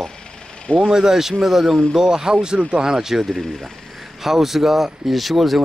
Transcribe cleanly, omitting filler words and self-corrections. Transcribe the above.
5m, 10m 정도 하우스를 또 하나 지어드립니다. 하우스가 이 시골 생활.